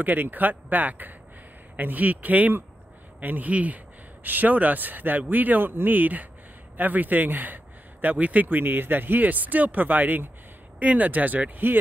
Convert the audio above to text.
Getting cut back, and he came and he showed us that we don't need everything that we think we need, that he is still providing in a desert. He